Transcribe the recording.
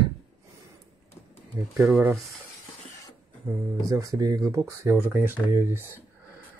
Я первый раз взял себе Xbox. Я уже, конечно, ее здесь.